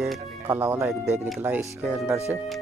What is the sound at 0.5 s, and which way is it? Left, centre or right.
Speech, right.